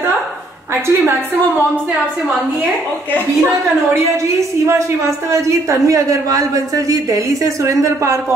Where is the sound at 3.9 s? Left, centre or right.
Right.